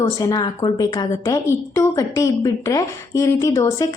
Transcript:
ದೋಸೆನ ಹಾಕ್ಕೊಳ್ಬೇಕಾಗತ್ತೆ. ಹಿಟ್ಟು ಗಟ್ಟಿ ಇದ್ಬಿಟ್ರೆ ಈ ರೀತಿ ದೋಸೆ.